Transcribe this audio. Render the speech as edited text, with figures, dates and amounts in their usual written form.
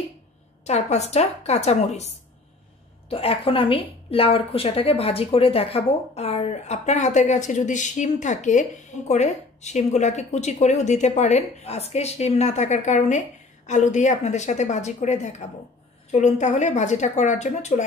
4-5টা কাঁচামরিচ। তো এখন আমি লাউয়ের খোসাটাকে ভাজি করে দেখাবো। আর আপনার হাতের কাছে যদি শিম থাকে করে শিমগুলাকে কুচি করেও দিতে পারেন। আজকে শিম না থাকার কারণে আলু দিয়ে আপনাদের সাথে ভাজি করে দেখাবো। চলুন তাহলে ভাজিটা করার জন্য চুলায়।